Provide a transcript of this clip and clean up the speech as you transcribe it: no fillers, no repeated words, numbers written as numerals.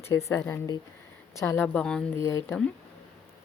చేశారండి. చాలా బాగుంది ఐటమ్.